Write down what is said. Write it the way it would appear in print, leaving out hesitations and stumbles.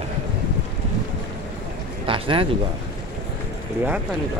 Tasnya juga kelihatan itu.